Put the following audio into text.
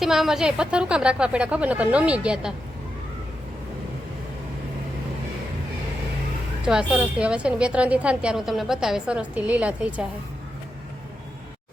તેમાં આમાં જાય પથ્થર કામ રાખવા પડ્યા ખબર, નકર નમી ગયા હતા. જો આ સરસથી હવે છે ને 2-3 દી થાય ને ત્યારે હું તમને બતાવે, સરસથી લીલા થઈ જાય.